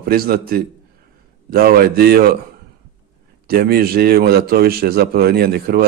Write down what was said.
Priznati da ovaj dio gdje mi živimo, da to više zapravo nije ni Hrvatska.